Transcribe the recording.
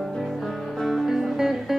(no speech)